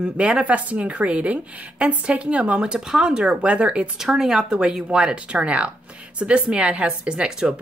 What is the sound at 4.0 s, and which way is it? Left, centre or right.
Speech, centre.